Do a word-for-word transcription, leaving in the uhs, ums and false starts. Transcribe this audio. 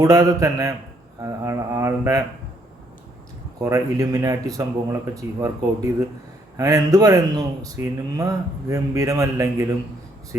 കൂടാതെ തന്നെ ആളുടെ കുറേ ഇലുമിനാറ്റി സംഭവങ്ങളൊക്കെ ചെയ് വർക്കൗട്ട് ചെയ്ത് അങ്ങനെ എന്ത് പറയുന്നു, സിനിമ ഗംഭീരമല്ലെങ്കിലും.